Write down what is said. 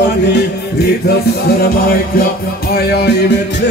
Pita stara majka, a ja i večer.